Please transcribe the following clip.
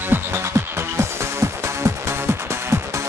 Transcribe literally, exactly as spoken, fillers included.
(no speech)